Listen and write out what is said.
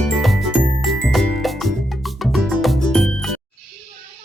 (no speech)